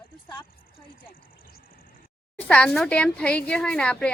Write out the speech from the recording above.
બધું સાફ થઈ જાય. સાંજનો ટાઈમ થઈ ગયો હોય ને આપણે.